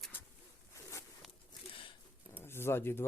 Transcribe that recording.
Ззаді два.